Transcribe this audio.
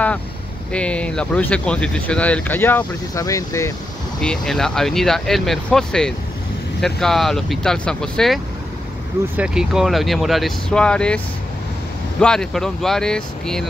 En la provincia constitucional del Callao, precisamente en la avenida Elmer Faucett, cerca al Hospital San José, cruce aquí con la avenida Morales Duárez, aquí en